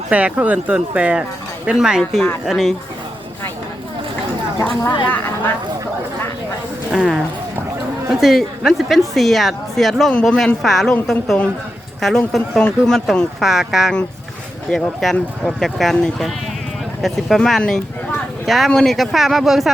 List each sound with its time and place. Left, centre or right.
0.1 s speech: right; by 2.7 s centre
4.9 s speech: left
6.9 s speech: centre
8.2 s speech: centre
13.4 s speech: centre
17.0 s speech: centre